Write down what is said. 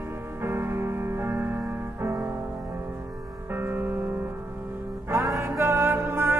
I got my